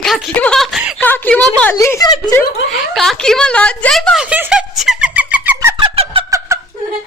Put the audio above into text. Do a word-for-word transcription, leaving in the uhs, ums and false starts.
কাকিমা, কাকিমা পালিয়ে যাচ্ছে, কাকিমা লজ্জায় পালিয়ে যাচ্ছে।